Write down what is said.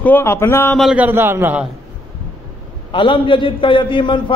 को अपना अमल गर्दान रहा है। अलम यजिद का यतीमन।